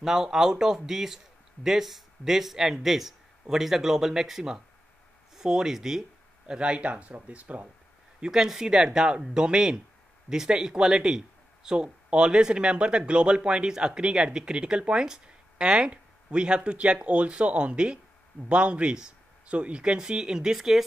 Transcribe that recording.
Now out of these, this, this and this, what is the global maxima? 4 is the right answer of this problem. You can see that the domain, this is the equality. So always remember the global point is occurring at the critical points, and we have to check also on the boundaries. So you can see in this case,